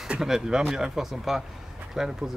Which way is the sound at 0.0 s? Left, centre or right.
Centre.